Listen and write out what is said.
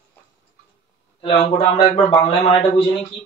তাহলে অঙ্কটা আমরা একবার বাংলায় মানেটা বুঝে নিই কি।